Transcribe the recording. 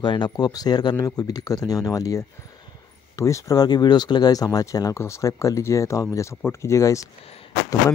And आपको अब share करने में कोई भी दिक्कत नहीं होने वाली है। तो इस प्रकार की वीडियोस के लिए गाइस हमारे चैनल को सब्सक्राइब कर लीजिए, तो आप मुझे सपोर्ट कीजिए गाइस। तो मैं।